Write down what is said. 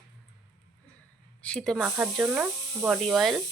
শীতে মাখার জন্য বডি অয়েল।